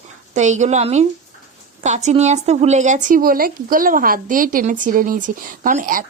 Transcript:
তো এইগুলো আমি কাঁচি নিয়ে আসতে ভুলে গেছি বলে কী করলাম, হাত দিয়েই টেনে ছিঁড়ে নিয়েছি, কারণ এত।